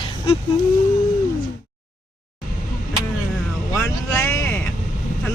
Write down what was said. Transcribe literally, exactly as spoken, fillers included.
อื้อหือ อ่าวันแรก